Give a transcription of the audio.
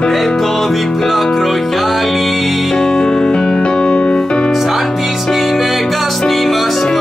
Με το διπλό κρογιάλι, σαν της γυναίκας τη.